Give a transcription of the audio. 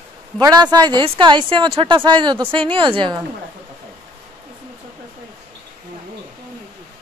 बड़ा साइज है इसका, इससे में छोटा साइज हो तो सही नहीं हो जाएगा?